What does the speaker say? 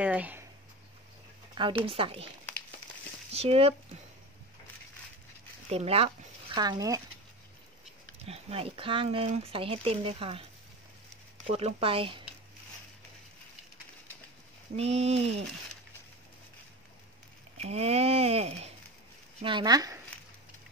เลย เอาดินใส่ ชึบ เต็มแล้ว ข้างนี้ มาอีกข้างนึง ใส่ให้เต็มเลยค่ะ กดลงไป นี่ เอ๊ ง่ายไหม